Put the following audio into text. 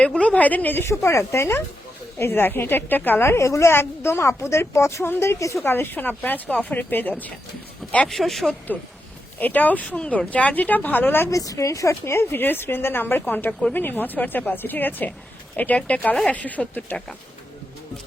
এগুলো ভাইদের নিজস্ব প্রোডাক্ট, তাই না? এই যে দেখেন, এটা একটা কালার। এগুলো একদম আপুদের পছন্দের কিছু কালেকশন আপনারা আজকে অফারে পেয়ে যাচ্ছেন 170। এটাও সুন্দর। যার যেটা ভালো লাগবে স্ক্রিনশট নিয়ে video screen number contact করবেন, ইমো হোয়াটসঅ্যাপ আছে, ঠিক আছে? এটা একটা কালার, 170 টাকা।